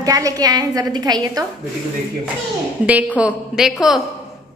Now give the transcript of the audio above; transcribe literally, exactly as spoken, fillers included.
क्या लेके आए हैं जरा दिखाइए तो। बेटी को देखिए, देखो देखो।